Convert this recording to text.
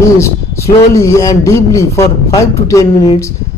Mist slowly and deeply for 5 to 10 minutes.